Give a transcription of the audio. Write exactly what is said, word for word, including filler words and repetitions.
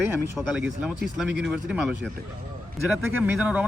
আমি সকালে গেছিলাম হচ্ছে ইসলামিক ইউনিভার্সিটি মালয়েশিয়াতে, যেটা থেকে মিজানুর রহমান।